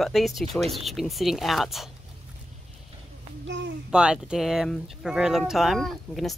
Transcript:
Got these two toys which have been sitting out by the dam for a very long time. I'm going to